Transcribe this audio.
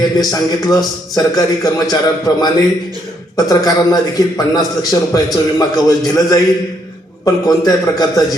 यांनी सांगितलं, सरकारी कर्मचाऱ्यांप्रमाणे पत्रकारांना देखील 50 लक्ष रुपयाचं विमा कवच दिलं जाईल, पण कोणत्याही प्रकारचा.